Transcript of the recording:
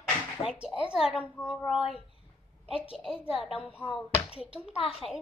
Đã trễ giờ đồng hồ rồi. Đã trễ giờ đồng hồ thì chúng ta phải.